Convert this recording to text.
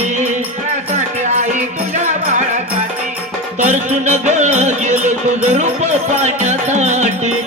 बाळासाठी आई तुझ्या बाळासाठी. तरसून ग गेलो तुझं रूप पाहण्यासाठी.